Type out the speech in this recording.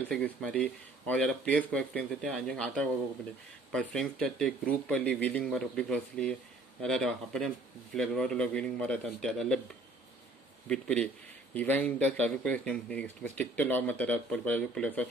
Use ಮಾಡಿ. ಅವ್ರು ಯಾರೋ ಪ್ಲೇಸ್ಗೆ ಹೋಗಿ ಫ್ರೆಂಡ್ಸ್ ಜೊತೆ ಹಂಗೆ ಆ ಥರ ಹೋಗ್ಬಿಡಿ. ಬಟ್ ಫ್ರೆಂಡ್ಸ್ ಜೊತೆ ಗ್ರೂಪಲ್ಲಿ ವೀಲಿಂಗ್ ಮಾಡೋ, ಪಬ್ಲಿಕ್ ರೋಡ್ಸಲ್ಲಿ ಯಾರು ಅಪ್ಪನೇ ರೋಡಲ್ಲಿ ವೀಲಿಂಗ್ ಮಾಡೋದಂತೆ ಅದೆಲ್ಲ ಬಿಟ್ಬಿಡಿ. ಇವಾಗಿಂದ ಟ್ರಾಫಿಕ್ ಪೊಲೀಸ್ ನಿಮ್ಗೆ ತುಂಬ ಸ್ಟ್ರಿಕ್ಟ್ ಲಾ ಮಾಡ್ತಾರೆ ಪೊಲೀಸು.